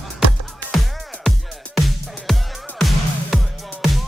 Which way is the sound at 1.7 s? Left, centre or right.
Centre.